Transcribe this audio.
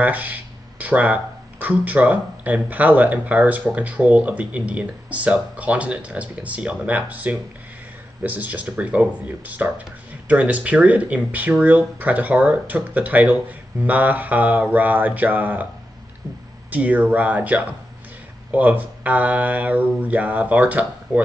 Rashtrakuta and Pala empires for control of the Indian subcontinent, as we can see on the map soon. This is just a brief overview to start. During this period, Imperial Pratihara took the title Maharaja Dhiraja of Aryavarta, or